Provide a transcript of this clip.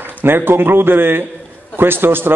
Nel concludere questo straordinario